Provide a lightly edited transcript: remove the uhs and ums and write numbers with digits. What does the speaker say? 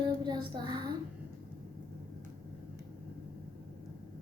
Biraz daha.